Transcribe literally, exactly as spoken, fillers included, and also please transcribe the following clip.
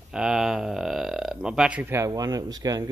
Uh, my battery powered one, it was going good.